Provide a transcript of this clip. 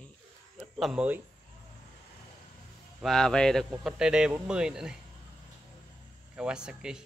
Rất là mới. Và về được một con TD40 nữa này, Kawasaki.